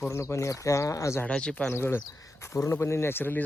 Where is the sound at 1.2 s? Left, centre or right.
Left.